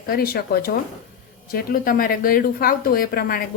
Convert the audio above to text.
કરી શકો છો. જેટલું તમારે ગળ્યું ફાવતું હોય એ પ્રમાણે.